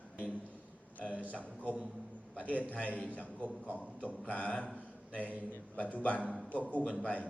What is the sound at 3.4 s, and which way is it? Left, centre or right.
Speech, right.